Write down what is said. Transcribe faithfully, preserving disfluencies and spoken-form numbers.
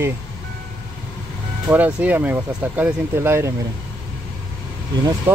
Ahora sí, amigos, hasta acá se siente el aire, miren. Y no es todo.